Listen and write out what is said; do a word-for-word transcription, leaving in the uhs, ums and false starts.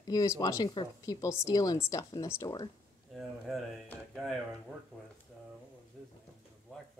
He was watching for people stealing stuff in the store. Yeah, we had a, a guy I worked with, uh, what was his name? He was a black.